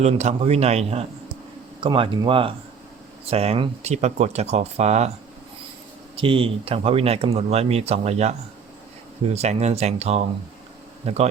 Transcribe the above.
รุณทางพระวินัยนะฮะ ก็หมายถึงว่า แสงที่ปรากฏจากขอบฟ้า ที่ทางพระวินัยกำหนดไว้มีสองระยะ คือแสงเงินแสงทอง แล้วก็